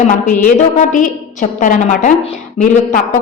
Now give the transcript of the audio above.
మనకు ఏదో ఒకటి చెప్తారనమాట. మీరు తప్ప.